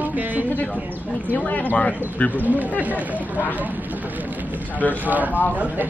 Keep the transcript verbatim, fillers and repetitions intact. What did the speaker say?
Niet heel erg. Maar puber. Dus uh,